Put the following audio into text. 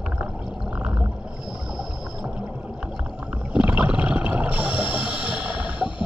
(no speech)